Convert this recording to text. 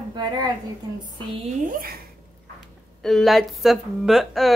Butter, as you can see. Lots of butter.